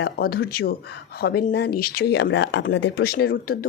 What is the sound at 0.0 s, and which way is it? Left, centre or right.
A woman's voice, left.